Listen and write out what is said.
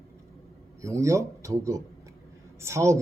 용역, 도급, 사업.